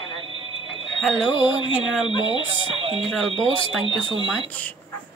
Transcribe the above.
Hello, General Boss. General Boss, thank you so much.